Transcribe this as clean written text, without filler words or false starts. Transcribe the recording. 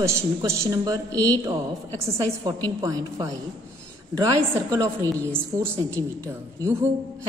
Question number 8 of exercise 14.5. Draw a circle of radius 4 cm. You